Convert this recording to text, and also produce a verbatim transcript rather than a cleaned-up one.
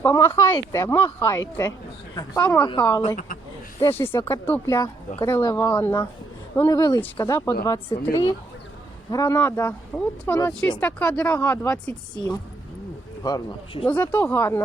Помахайте, махайте. Помахали. Теж ось картопля королева Анна. Ну, невеличка, да, по двадцять три. Гранада. От вона двадцять сім. Щось така дорога, двадцять сім. Гарно. Ну, зато гарно.